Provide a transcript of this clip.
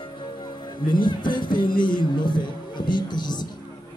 Mais ni fɛn fɛn ye ne ye nɔfɛ, a b'i kasi sigi.